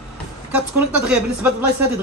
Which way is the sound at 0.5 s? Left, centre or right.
Centre.